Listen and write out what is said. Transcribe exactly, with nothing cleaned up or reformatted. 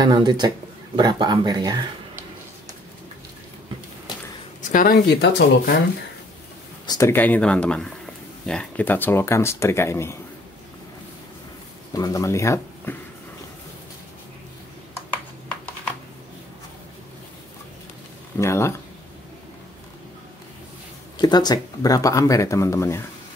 Nanti cek berapa ampere ya. Sekarang kita colokan setrika ini teman-teman. Ya, kita colokan setrika ini. Teman-teman lihat. Nyala. Kita cek berapa ampere ya teman-teman ya.